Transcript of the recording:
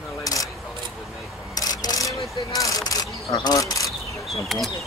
Nemojte naglo. Aha. Okay.